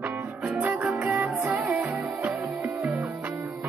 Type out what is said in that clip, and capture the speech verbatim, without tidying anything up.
어떨 것 같아?